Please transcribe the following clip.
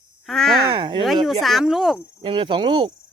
ห้า ห้า เหลืออยู่สามลูก ยังเหลือสองลูก